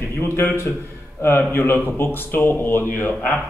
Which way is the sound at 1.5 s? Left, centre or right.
Left.